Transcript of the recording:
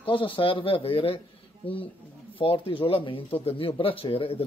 Cosa serve avere un forte isolamento del mio braciere e del